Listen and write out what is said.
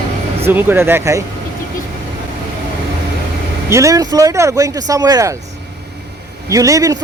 Zoom করে দেখাই। You live in Florida or going to somewhere else? You live in